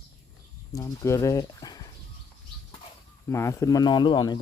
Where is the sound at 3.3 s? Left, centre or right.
Centre.